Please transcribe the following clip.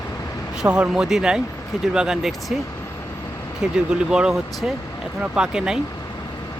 শহর মদিনায় খেজুর বাগান দেখছি। খেজুরগুলি বড় হচ্ছে, এখনো পাকে নাই।